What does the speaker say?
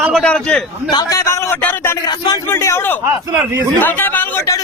తలకాయ పగల కొట్టారు, దానికి రెస్పాన్సిబిలిటీ ఎవడు? తలకాయ పగల కొట్టాడు.